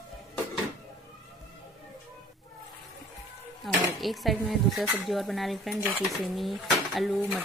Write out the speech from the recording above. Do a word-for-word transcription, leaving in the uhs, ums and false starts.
और एक साइड में दूसरा सब्जी और बना रही हूँ फ्रेंड, जो कि सेमी, आलू, मटर।